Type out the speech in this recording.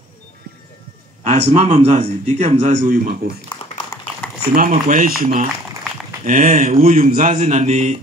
Asimama mzazi, pigia mzazi huyu makofi. Simama kwa heshima. Huyu mzazi na ni.